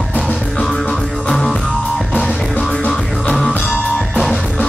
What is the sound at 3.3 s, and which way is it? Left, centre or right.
Music, centre.